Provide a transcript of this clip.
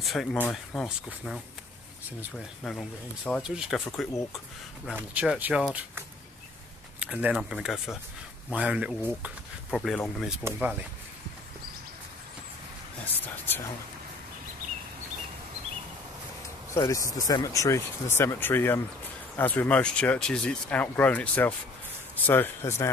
Take my mask off now, seeing as we're no longer inside. So we'll just go for a quick walk around the churchyard, and then I'm going to go for my own little walk, probably along the Misbourne Valley. There's that tower. So this is the cemetery. The cemetery, as with most churches, it's outgrown itself. So there's now